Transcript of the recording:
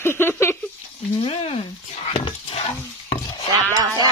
แซ่บแล้วแซ่